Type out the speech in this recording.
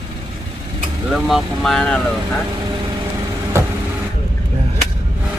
Lu mau kemana lu, ha? Ya.